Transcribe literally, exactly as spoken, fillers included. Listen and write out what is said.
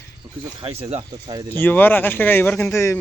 ও কিছু খাইছে, যা তো ছাড়ি দিলাম। এবার আকাশ কাকা, এবার কিন্তু।